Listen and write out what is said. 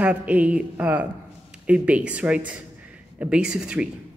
Have a base, right? A base of 3.